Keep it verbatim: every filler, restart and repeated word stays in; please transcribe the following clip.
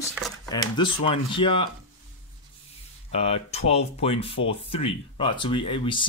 And this one here, uh, twelve point four three. Right, so we, we see.